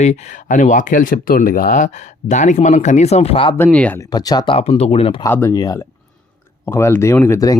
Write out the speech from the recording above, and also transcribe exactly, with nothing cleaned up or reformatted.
అని వాక్యాలు చెప్తూ ఉండగా దానికి మనం కనీసం ప్రార్థన చేయాలి, పశ్చాత్తాపంతో కూడిన ప్రార్థన చేయాలి. ఒకవేళ దేవునికి వ్యతిరేకంగా.